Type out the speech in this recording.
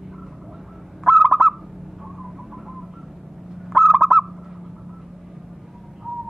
(no speech)